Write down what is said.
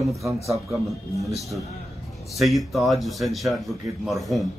अहमद खान साहब का मिनिस्टर सैयद ताज हुसैन शाह एडवोकेट मरहूम।